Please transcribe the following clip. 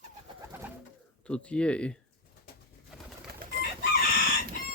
Тут є і.